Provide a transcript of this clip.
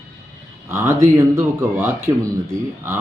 ఆది యందు ఒక వాక్యం ఉన్నది. ఆ.